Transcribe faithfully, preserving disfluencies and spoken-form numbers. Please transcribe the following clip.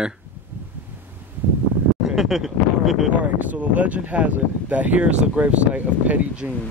Okay. All right, all right, so the legend has it that here is the gravesite of Petit Jean.